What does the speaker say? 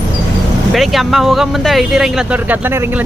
ಬೆಳಿಗ್ಗೆ ಅಮ್ಮ ಹೋಗೋ ಮುಂದೆ ಇದಿರಂಗಿಲ್ಲ ನೋಡ್ರಿ, ಗದ್ದಲನೇ ಇರಂಗಿಲ್ಲ.